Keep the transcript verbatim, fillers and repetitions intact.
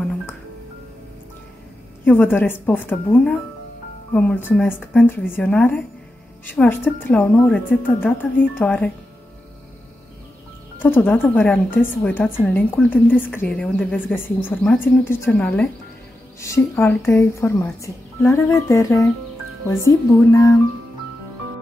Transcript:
Mănânc. Eu vă doresc poftă bună, vă mulțumesc pentru vizionare și vă aștept la o nouă rețetă data viitoare. Totodată vă reamintesc să vă uitați în linkul din descriere, unde veți găsi informații nutriționale și alte informații. La revedere! O zi bună!